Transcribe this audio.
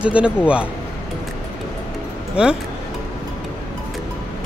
തന്നെ പോവാ. ഏ?